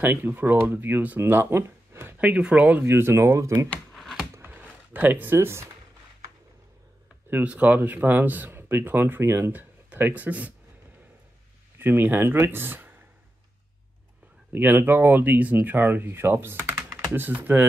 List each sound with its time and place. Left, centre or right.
0.0 s speech: right
2.1 s speech: centre
2.8 s speech: right
3.9 s a sound: centre
4.4 s a sound: right
7.2 s speech: right
11.8 s speech: right
14.5 s speech: right